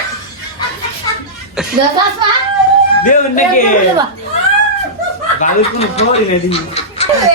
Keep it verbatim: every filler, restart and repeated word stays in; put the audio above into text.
দেউন নাকি? বাবুর কোনো খবরই নাই দেখি।